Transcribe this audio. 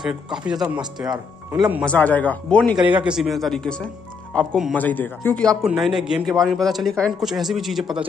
काफ़ी ज़्यादा मस्त है यार, मतलब मज़ा आ जाएगा, बोर नहीं करेगा किसी भी तरीके से, आपको मज़ा ही देगा, क्योंकि आपको नए नए गेम के बारे में पता चलेगा एंड कुछ ऐसी भी चीज़ें पता।